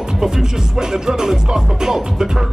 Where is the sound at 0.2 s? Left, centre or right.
Centre.